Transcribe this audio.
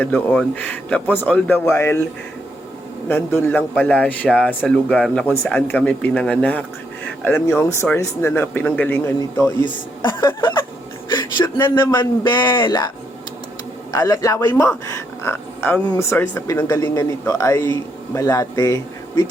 Doon. Tapos all the while, nandun lang pala siya sa lugar na kung saan kami pinanganak. Alam niyo, ang source na pinanggalingan nito is shoot na naman, Bella. Alat laway mo. Ang source na pinanggalingan nito ay Malate. Which